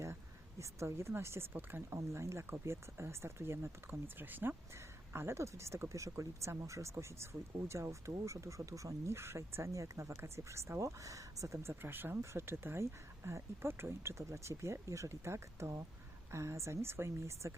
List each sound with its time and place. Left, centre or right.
0.6 s speech: right